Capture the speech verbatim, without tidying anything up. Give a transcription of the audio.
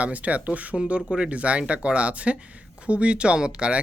কামিজটা এত সুন্দর করে ডিজাইনটা করা আছে, খুবই চমৎকার।